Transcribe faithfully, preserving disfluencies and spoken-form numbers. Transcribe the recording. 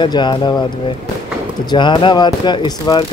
जहानाबाद में। तो जहानाबाद का इस बार।